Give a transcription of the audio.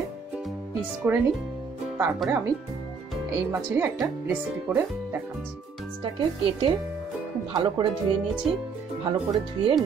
Piece করে নিই, তারপরে আমি এই মাছেরই একটা রেসিপি করে দেখাচ্ছি। মাছটাকে কেটে খুব ভালো করে ধুয়ে নিয়েছি। ভালো করে ধুয়ে।